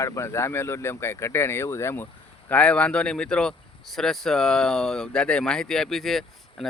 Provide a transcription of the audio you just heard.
પણ જામેલું એટલે એમ કાંઈ ઘટે નહીં એવું જામ્યું. કાંઈ વાંધો નહીં મિત્રો, સરસ દાદાએ માહિતી આપી છે અને.